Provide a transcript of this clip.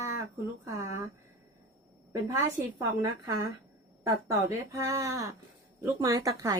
คุณลูกค้า เป็นผ้าชีฟองนะคะ ตัดต่อด้วยผ้า ลูกไม้ตะข่าย